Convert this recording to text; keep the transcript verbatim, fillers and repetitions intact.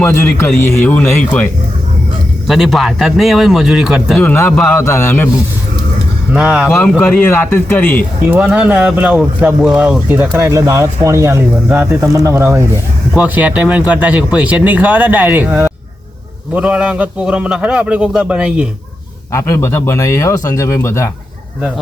મજૂરી કરીએ એવું નહીં કોઈ. કદી પાડતા જ નહીં હવે મજૂરી કરતા. જો ના ભાવતા ને અમે ના. કામ કરીએ, રાતે જ કરીએ. ઈવન હે ને પેલા ઓળખતા બોરવાળા ઓળખી ખરા, એટલે દાળ જ પાણી આલી ઈવન, રાતે તમને નવરાવાઈ રહ્યા. કોક સેટલમેન્ટ કરતા છે, પૈસા જ નહીં ખાવાતા ડાયરેક્ટ. બોરવાળા અંગત પ્રોગ્રામ બના હેડો, આપણે કોક દા બનાવીએ. આપણે બધા બનાવીએ હો સંજયભાઈ બધા.